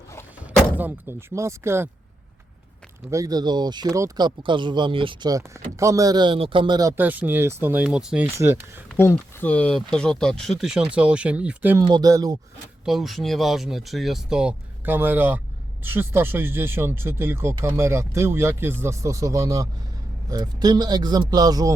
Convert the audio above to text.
Zamknąć maskę. Wejdę do środka, pokażę Wam jeszcze kamerę. No kamera też nie jest to najmocniejszy punkt Peugeota 3008 i w tym modelu to już nieważne, czy jest to kamera 360, czy tylko kamera tył, jak jest zastosowana w tym egzemplarzu.